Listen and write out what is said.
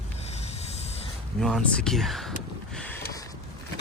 Нюансики.